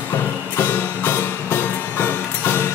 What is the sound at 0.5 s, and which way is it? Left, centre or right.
Music, left.